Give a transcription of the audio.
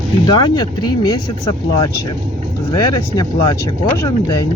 І Даня 3 місяці плаче. З вересня плаче кожен день.